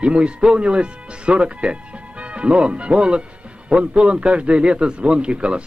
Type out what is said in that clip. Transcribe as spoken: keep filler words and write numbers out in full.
Ему исполнилось сорок пять. Но он молод, он полон каждое лето звонких голосов.